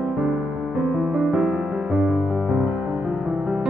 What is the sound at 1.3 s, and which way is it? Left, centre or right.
Music, centre.